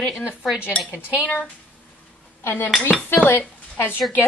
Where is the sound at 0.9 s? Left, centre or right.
Left.